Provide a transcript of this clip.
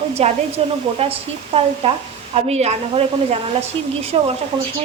যাদের জন্য গোটা শীতকালটা আমি রান্নাঘরে কোনো জানালা, শীত গ্রীষ্ম বর্ষা কোনো সময়।